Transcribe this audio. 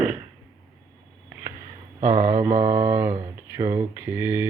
আমার চোখে।